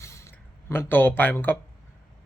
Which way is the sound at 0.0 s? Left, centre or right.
Left.